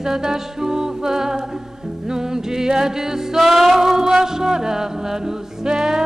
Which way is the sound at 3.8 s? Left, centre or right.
Centre.